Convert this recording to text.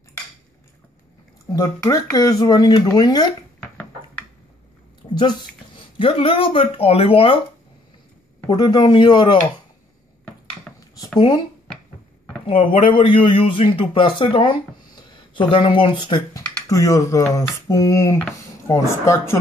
The trick is when you're doing it, just get a little bit olive oil, put it on your spoon or whatever you're using to press it on, so then it won't stick to your spoon or spatula.